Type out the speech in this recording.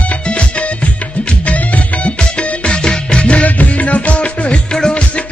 ملندي نه ووٽ هڪڙو.